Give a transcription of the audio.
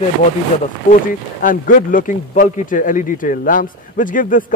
बहुत ही ज़्यादा sporty and good looking bulky LED tail lamps which give this